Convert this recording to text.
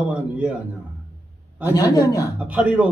하고는 예 아니야. 아니. 8.15.